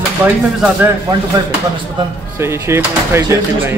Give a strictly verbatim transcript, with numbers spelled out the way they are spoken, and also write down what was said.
लंबाई में भी ज़्यादा है one two five का निस्बतन। सही, shape one five जैसी बनाई।